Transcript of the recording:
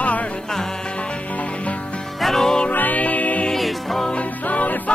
Tonight. That old rain is falling, falling.